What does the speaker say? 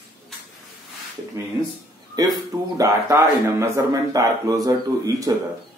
It means if two data in a measurement are closer to each other,